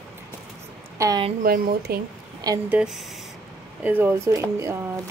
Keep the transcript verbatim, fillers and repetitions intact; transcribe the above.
And one more thing, and this is also in uh,